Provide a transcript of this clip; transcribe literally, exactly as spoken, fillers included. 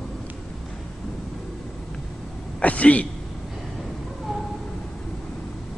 Assis.